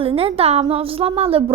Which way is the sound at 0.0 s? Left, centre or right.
Right.